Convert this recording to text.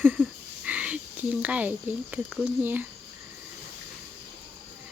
Ci nqaij ces kawg kub hnyiab.